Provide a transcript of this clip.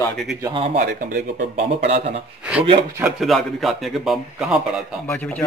आके कि जहां हमारे कमरे के ऊपर बम पड़ा था ना, वो भी आपको छत से जाकर दिखाते हैं कि बम कहाँ पड़ा था।